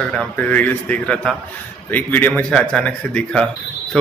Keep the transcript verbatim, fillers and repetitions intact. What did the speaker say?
Instagram पे reels देख रहा था तो एक वीडियो मुझे अचानक से दिखा। तो।